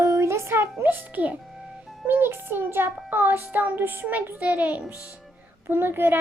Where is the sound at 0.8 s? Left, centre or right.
Right.